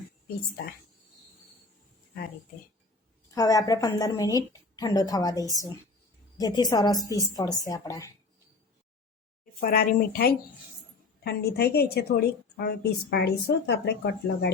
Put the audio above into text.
પિસ્તા આ રીતે. હવે આપણે 15 મિનિટ ઠંડો થવા દઈશું, જેથી સરસ પીસ પડશે આપણા. ફરારી મીઠાઈ ઠંડી થઈ ગઈ છે થોડીક. હવે પીસ પાડીશું તો આપણે કટ લગાડી.